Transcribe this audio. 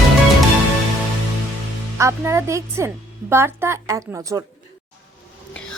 আপনারা দেখছেন বার্তা এক নজর।